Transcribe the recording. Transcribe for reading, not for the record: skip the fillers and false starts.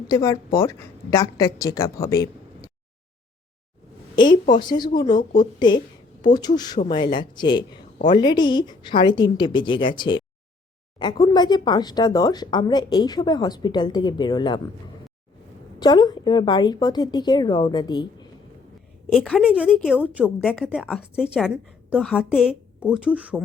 দেওয়ার পর doctor check up হবে। এই প্রসেসগুলো করতে প্রচুর সময় লাগছে। অলরেডি 3:30 বেজে গেছে। এখন বাজে 5:10। আমরা এই সবে হসপিটাল থেকে বেরোলাম। চলো এবার বাড়ির পথের দিকে রওনা দিই। এখানে যদি কেউ চোখ দেখাতে আসতে চান তো হাতে প্রচুর সময়।